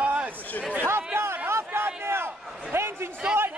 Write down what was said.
Half guard now. Hands inside.